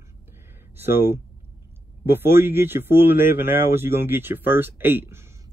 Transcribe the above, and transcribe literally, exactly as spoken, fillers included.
So before you get your full eleven hours, you're gonna get your first eight.